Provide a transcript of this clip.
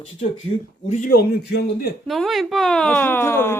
진짜 우리 집에 없는 귀한 건데. 너무 예뻐. 아, 상태가 왜